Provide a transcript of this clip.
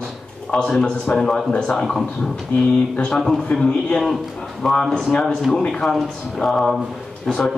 Außerdem, dass es bei den Leuten besser ankommt. Der Standpunkt für Medien war ein bisschen, ja, wir sind unbekannt, wir sollten